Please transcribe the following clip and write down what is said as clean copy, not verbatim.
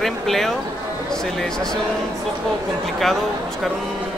Empleo, se les hace un poco complicado buscar un